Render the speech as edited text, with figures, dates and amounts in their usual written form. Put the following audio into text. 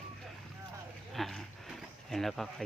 เห็นแล้วก็